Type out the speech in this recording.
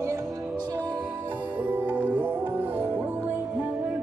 人间，我为他而。